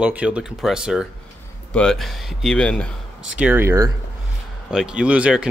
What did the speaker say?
Killed the compressor, but even scarier, like you lose air